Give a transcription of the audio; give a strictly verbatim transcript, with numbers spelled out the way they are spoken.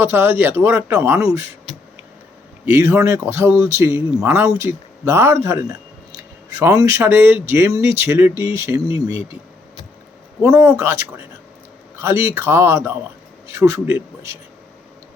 কথা যে এত বড় একটা মানুষ এই ধরনের কথা বলছে, মানা উচিত, ধার ধারে না। সংসারের যেমনি ছেলেটি সেমনি মেয়েটি, কোনো কাজ করে না, খালি খাওয়া দাওয়া শ্বশুরের পয়সায়।